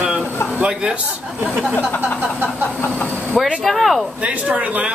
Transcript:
Like this. Where'd it go? They started laughing.